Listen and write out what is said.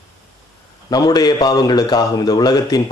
நம்முடைய பாவங்களுக்காகவும் இந்த உலகத்தின்